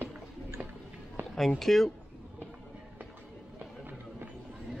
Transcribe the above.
Thank you.